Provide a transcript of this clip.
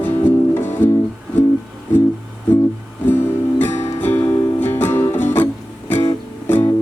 (no speech)